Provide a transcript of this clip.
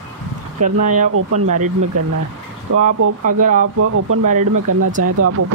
करना है या ओपन मेरिट में करना है। तो आप अगर आप ओपन मेरिट में करना चाहें तो आप ओपन।